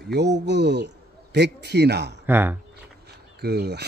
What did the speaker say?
요거 백티나 예. 그.